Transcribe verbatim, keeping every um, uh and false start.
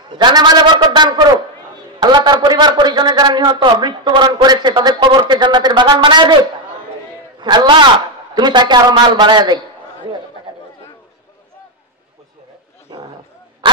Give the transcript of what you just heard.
জানে মালে বরকত দান করুক। আল্লাহ তার পরিবার পরিজনে যারা নিহত মৃত্যুবরণ করেছে তাদের কবরকে জান্নাতের বাগান বানায় দে। আল্লাহ তুমি তাকে আরো মাল বাড়ায় দে।